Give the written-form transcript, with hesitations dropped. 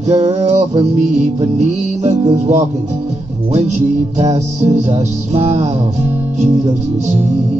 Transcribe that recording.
Girl from Ipanema goes walking. When she passes, I smile. She doesn't see.